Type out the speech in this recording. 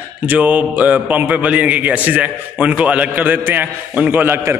जो पंपेबल यानी कि गैसेज है उनको अलग कर देते हैं। उनको अलग कर।